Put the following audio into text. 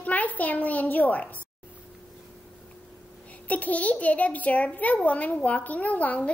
My family and yours. The katydid observed the woman walking along the